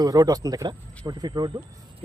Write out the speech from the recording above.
Road వస్తుంది ఇక్కడ, 20 feet road.